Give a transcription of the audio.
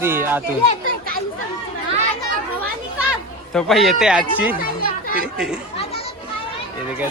आतून. तो पण येते आजची. हे.